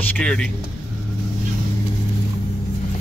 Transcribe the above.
Security.